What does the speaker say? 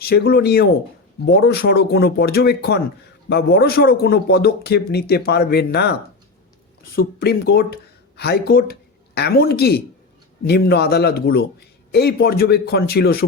সেগুলো নিয়েও বড় সড়ো কোনো পর্যবেক্ষণ বা বড় সড়ো কোনো পদক্ষেপ নিতে পারবেন না supreme court, high court, এমনকি নিম্ন আদালতগুলো। এই পর্যবেক্ষণ ছিল।